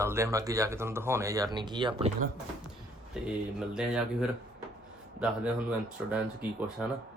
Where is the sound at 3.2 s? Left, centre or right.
Centre.